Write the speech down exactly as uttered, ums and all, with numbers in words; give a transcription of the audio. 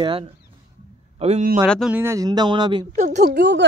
यार। अभी मैं मरा तो नहीं ना, जिंदा होना अभी। तो तू क्यों?